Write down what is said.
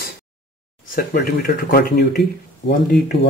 Set multimeter to continuity, one lead to